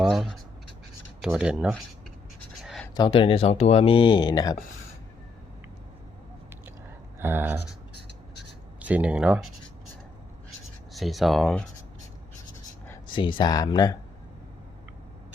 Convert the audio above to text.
ตัวเด่นเนาะ สองตัวเด่นในสองตัวมีนะครับ41เนาะ42 43นะ